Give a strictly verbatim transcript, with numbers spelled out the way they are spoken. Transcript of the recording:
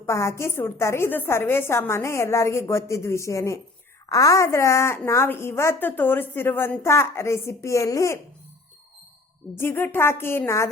ಹಾಕಿ ಸುಡ್ತಾರೆ. ಇದು ಸರ್ವೇ ಸಾಮಾನ್ಯ, ಎಲ್ಲರಿಗೂ ಗೊತ್ತಿದ್ದ ವಿಷಯನೇ. ಆದ್ರೆ ನಾವು ಇವತ್ತು ತೋರಿಸ್ತಿರುವಂಥ ರೆಸಿಪಿಯಲ್ಲಿ ಜಿಗುಟ್ ಹಾಕಿ ನಾದ.